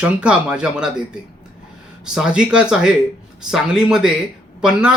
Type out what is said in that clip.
शंका माझ्या मनात येते. साहजिकच आहे, सांगलीमध्ये 50.